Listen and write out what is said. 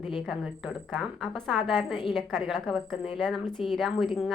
ഇതിലേക്ക് അങ്ങ് ഇട്ട് കൊടുക്കാം. അപ്പോൾ സാധാരണ ഇലക്കറികളൊക്കെ വെക്കുന്നതിൽ നമ്മൾ ചീര, മുരിങ്ങ.